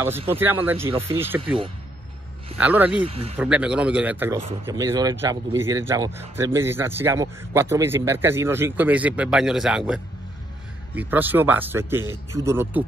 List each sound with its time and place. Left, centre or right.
0.3 s a man's voice: centre
2.5 s a man's voice: centre
3.0 s speech: right
3.3 s a man's voice: centre